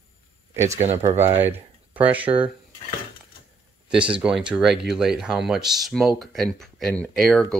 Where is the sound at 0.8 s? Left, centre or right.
Right.